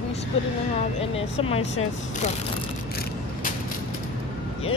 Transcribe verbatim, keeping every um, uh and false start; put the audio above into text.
We split it in half, and then somebody sends something. Yeah.